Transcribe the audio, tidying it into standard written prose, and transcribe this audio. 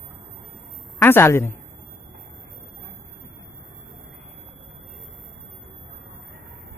Angsal ini.